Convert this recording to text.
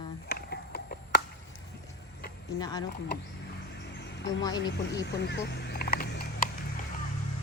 Inaano ko, yung mga inipon-ipon ko.